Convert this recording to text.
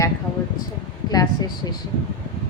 দেখা হচ্ছে ক্লাসের শেষে।